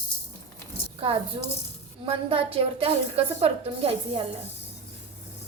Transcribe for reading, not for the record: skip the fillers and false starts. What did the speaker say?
काजू मंद आचेवरती हलकंसं परतून घ्यायचं ह्याला.